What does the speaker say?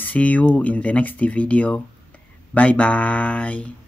See you in the next video. Bye bye.